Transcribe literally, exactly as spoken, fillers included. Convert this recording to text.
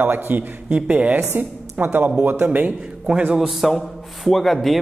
Aqui I P S, uma tela boa também, com resolução Full H D.